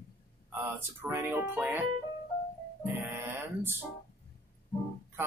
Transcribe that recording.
It's a perennial plant and